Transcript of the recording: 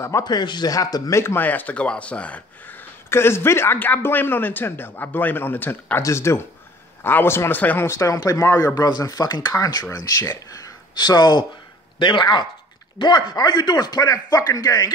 My parents used to have to make my ass to go outside. Because it's video. I blame it on Nintendo. I blame it on Nintendo. I just do. I always want to stay home, play Mario Brothers and fucking Contra and shit. So they were like, oh, boy, all you do is play that fucking game.